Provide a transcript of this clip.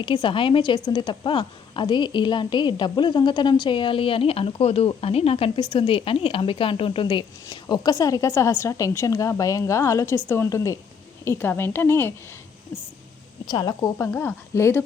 సహాయమే చేస్తుంది తప్ప అది ఇలాంటి డబ్బులు దొంగతనం చేయాలి అని అనుకోదు అని నాకు అనిపిస్తుంది అని అంబిక అంటూ ఉంటుంది. ఒక్కసారిగా సహస్ర టెన్షన్గా భయంగా ఆలోచిస్తూ ఉంటుంది. ఇక వెంటనే చాలా కోపంగా, లేదు.